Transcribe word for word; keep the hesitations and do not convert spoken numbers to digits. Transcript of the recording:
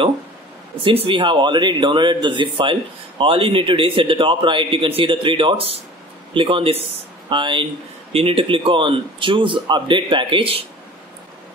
Since we have already downloaded the zip file, all you need to do is at the top right you can see the three dots. Click on this and you need to click on choose update package.